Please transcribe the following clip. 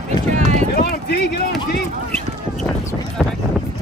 Get on him, D. Get on him, D.